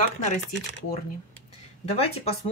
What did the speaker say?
Как нарастить корни? Давайте посмотрим.